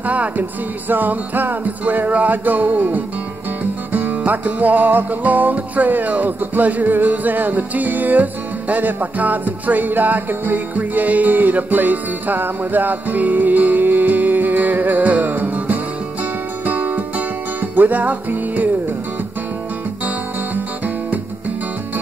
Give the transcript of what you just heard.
I can see sometimes it's where I go. I can walk along the trails, the pleasures and the tears. And if I concentrate, I can recreate a place and time without fear. Without fear.